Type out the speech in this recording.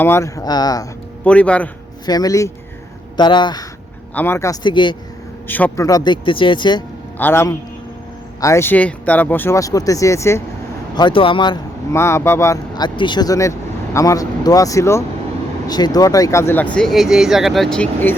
আমার পরিবার, ফ্যামিলি, তারা আমার কাছ থেকে স্বপ্নটা দেখতে চেয়েছে, আরাম আয়েসে তারা বসবাস করতে চেয়েছে। হয়তো আমার মা বাবার আত্মীয় স্বজনের আমার দোয়া ছিল, সেই দোয়াটাই কাজে লাগছে। এই যে এই জায়গাটা, ঠিক এই।